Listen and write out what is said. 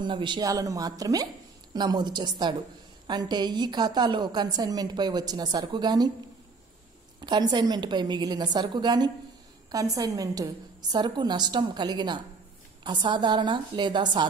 ఉన్న విషయాలను మాత్రమే నమోదు చేస్తాడు. అంటే ఈ ఖాతాలో కన్సైన్మెంట్పై వచ్చిన సరుకు కానీ, కన్సైన్మెంట్పై మిగిలిన సరుకు కానీ, కన్సైన్మెంట్ సరుకు నష్టం కలిగిన అసాధారణ లేదా సాధారణ.